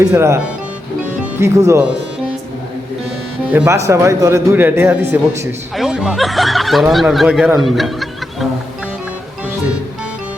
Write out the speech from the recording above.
কি খুঁজস? এ বাদশা ভাই তোরে দুইটা টেহা দিছে বকশিস, তোর রান্নার গয় গেরান না।